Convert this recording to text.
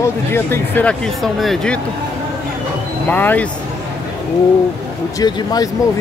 Todo dia tem feira aqui em São Benedito, mas o dia de mais movimento.